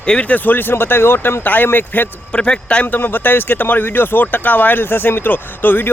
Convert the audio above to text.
એવી રીતે સોલ્યુશન બતાવી, એવો તમને ટાઈમ, એક પરફેક્ટ ટાઈમ તમને બતાવીશ કે તમારો વિડીયો 100% વાયરલ થશે મિત્રો. તો વિડીયો.